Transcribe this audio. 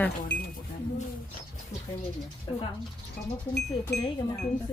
ลูกไข่มุกเนี่ย เขามาคุ้มซื้อผู้ใดก็มาคุ้มซื้อ